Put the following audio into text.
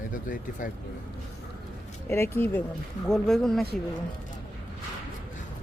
এটা তো 85 করে। এটা কি বেগুন? গোল বেগুন না কি বেগুন?